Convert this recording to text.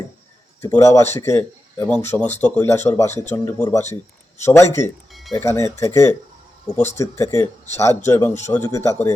ত্রিপুরাবাসীকে এবং সমস্ত কৈলাসহরবাসী, চণ্ডীপুরবাসী সবাইকে এখানে থেকে উপস্থিত থেকে সাহায্য এবং সহযোগিতা করে।